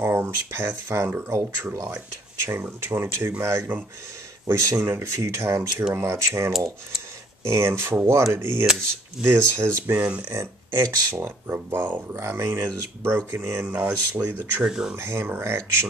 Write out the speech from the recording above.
Arms Pathfinder Ultralite, chambered in 22 Magnum. We've seen it a few times here on my channel, and for what it is, this has been an excellent revolver. I mean, it is broken in nicely. The trigger and hammer action